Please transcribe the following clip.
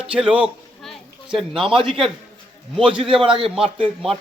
লোক, সে নামাজিকে মসজিদে যাবার আগে মারতে।